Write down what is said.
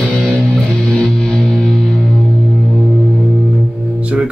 So we've